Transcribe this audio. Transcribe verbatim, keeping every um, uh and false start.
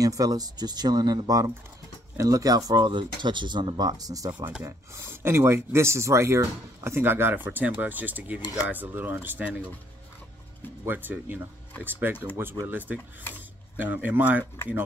Fellas just chilling in the bottom. And look out for all the touches on the box and stuff like that. Anyway, this is right here. I think I got it for ten bucks just to give you guys a little understanding of what to, you know, expect and what's realistic. Um, in my, you know,